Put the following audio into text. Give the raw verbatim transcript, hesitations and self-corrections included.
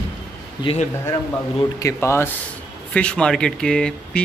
ये है बहरमबाग रोड के पास फ़िश मार्केट के।